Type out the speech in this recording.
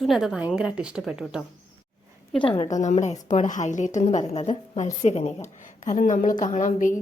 അത് ഭയങ്കരമായിട്ട് ഇഷ്ടപ്പെട്ടു കേട്ടോ. ഇതാണ് കേട്ടോ നമ്മുടെ എക്സ്പോയുടെ ഹൈലൈറ്റ് എന്ന് പറയുന്നത്, മത്സ്യകന്യക. കാരണം നമ്മൾ കാണാൻ വെയിറ്റ്.